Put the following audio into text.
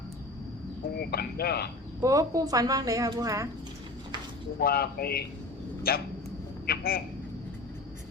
ปู่ฝันเด้อ โอ้ ปู่ฝันว่าจั่งใดคะปู่คะ ปู่ว่าไปจับเจ้าฮู้